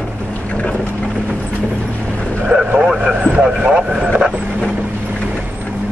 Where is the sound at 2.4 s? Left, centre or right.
Right.